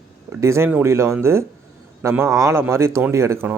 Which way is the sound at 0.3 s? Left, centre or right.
Centre.